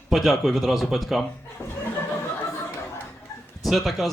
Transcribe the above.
Подякую відразу батькам. Це така.